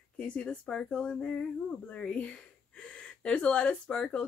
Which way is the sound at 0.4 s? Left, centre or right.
Centre.